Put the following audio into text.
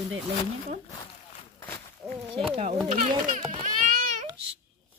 រេលេងហ្នឹងកូនឆែកអូនរៀប។